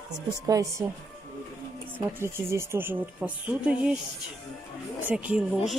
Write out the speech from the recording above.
Спускайся. Смотрите, здесь тоже вот посуда есть. Всякие ложечки.